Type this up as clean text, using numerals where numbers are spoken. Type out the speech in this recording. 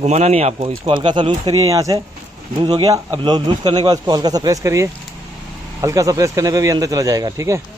घुमाना नहीं है आपको, इसको हल्का सा लूज करिए, यहाँ से लूज हो गया। अब लूज करने के बाद इसको हल्का सा प्रेस करिए, हल्का सा प्रेस करने पे भी अंदर चला जाएगा, ठीक है।